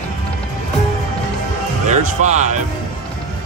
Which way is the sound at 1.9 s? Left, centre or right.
Right.